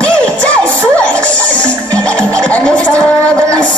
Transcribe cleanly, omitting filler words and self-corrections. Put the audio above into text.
DJ Switch. And it's all.